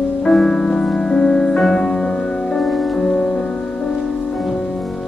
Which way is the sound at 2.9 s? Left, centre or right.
Centre.